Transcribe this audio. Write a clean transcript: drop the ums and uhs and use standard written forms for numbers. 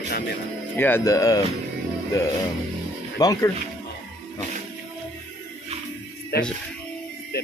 Camera. Yeah, the bunker. Oh. Step. Is it?